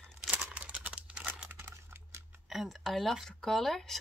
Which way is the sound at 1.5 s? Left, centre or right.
Right.